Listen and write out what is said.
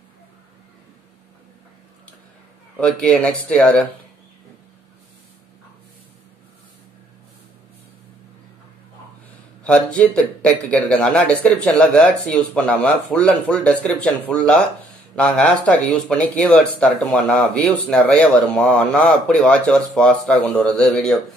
Okay, next யாரு? Harjit tech கேட்டிருக்காங்க. அண்ணா டிஸ்கிரிப்ஷன்ல வேர்ட்ஸ் யூஸ் பண்ணாம full and full description ஃபுல்லா நான் ஹேஷ்டாக் யூஸ் பண்ணி கீவேர்ட்ஸ் தரட்டுமாண்ணா, வியூஸ் நிறைய வருமா அண்ணா, அப்படி வாட்ச் ஹவர்ஸ் ஃபாஸ்டா கொண்டு வர்றது வீடியோ?